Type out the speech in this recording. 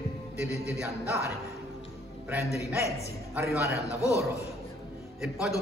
Deve andare, prendere i mezzi, arrivare al lavoro e poi dopo.